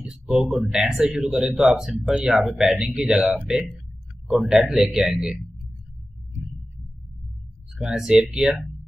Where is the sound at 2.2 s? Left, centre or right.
Centre.